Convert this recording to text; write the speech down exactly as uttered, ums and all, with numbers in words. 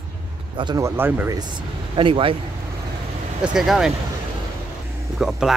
I don't know what Loma is. Anyway, let's get going. We've got a black.